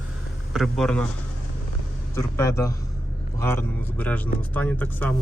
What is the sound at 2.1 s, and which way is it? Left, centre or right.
Speech, centre.